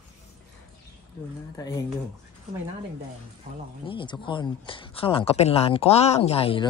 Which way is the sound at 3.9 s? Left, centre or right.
Centre.